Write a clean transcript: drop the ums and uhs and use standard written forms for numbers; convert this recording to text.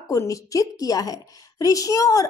को निश्चित किया है। ऋषियों और